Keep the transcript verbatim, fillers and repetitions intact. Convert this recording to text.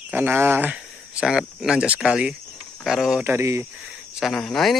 Karena sangat nanjak sekali kalau dari sana. Nah, ini.